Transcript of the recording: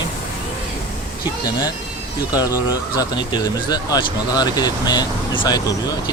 Kitleme yukarı doğru zaten ittirdiğimizde açmalı, hareket etmeye müsait oluyor.